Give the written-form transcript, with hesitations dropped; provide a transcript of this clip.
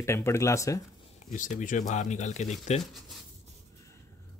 Tempered glass है, इसे भी जो है बाहर निकाल के देखते हैं।